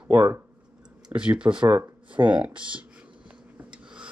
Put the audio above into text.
Or, if you prefer, France.